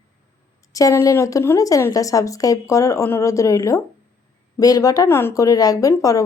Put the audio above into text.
চ্যানেলে নতুন হলে চ্যানেলটা সাবস্ক্রাইব করার অনুরোধ রইল। Bell button on করে রাখবেন।